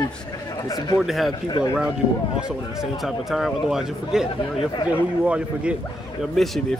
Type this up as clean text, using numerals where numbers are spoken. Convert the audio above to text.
It's important to have people around you who are also on that same type of time. Otherwise, you'll forget. You know, you'll forget who you are. You'll forget your mission if